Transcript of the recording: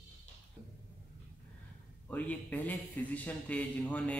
और ये पहले फिजिशियन थे जिन्होंने।